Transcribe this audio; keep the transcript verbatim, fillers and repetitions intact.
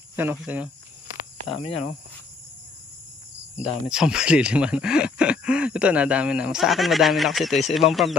Yan o, kita nyo. Dami niya, no. Ang dami sa maliliman. Ito na, dami na. Sa akin madami na kasi ito. Sa ibang farm.